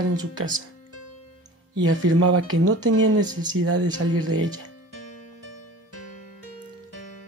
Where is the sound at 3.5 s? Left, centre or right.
Right.